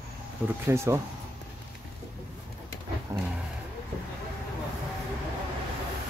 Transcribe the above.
이렇게 해서.